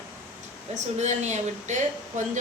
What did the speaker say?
இப்போ சுடுதண்ணியை விட்டு கொஞ்சம்.